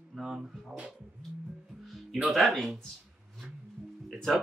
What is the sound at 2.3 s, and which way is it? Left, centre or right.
Speech, centre.